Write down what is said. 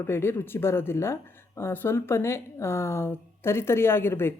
ಬೇಡಿ, ರುಚಿ ಬರೋದಿಲ್ಲ. ಸ್ವಲ್ಪನೇ ತರಿ ತರಿಯಾಗಿರಬೇಕು.